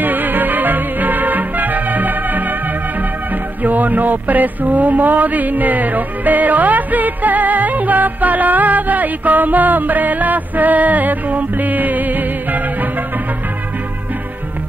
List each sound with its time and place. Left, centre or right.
0.0 s music: right
3.6 s mantra: right